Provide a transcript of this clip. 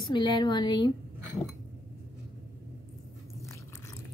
बिस्मिल्लाहिर्रहमानिर्रहीम।